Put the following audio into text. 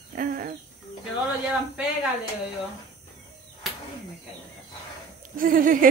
Ajá. Que no lo llevan pega, le digo yo. Ay, me caigo.